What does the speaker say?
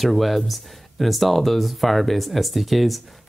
Interwebs and install those Firebase SDKs.